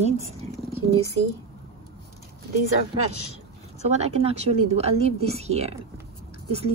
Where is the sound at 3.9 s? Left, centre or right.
Centre.